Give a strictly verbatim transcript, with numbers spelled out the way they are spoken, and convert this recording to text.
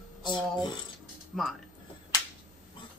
All mine.